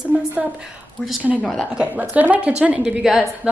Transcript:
Messed up. We're just gonna ignore that. Okay, let's go to my kitchen and give you guys the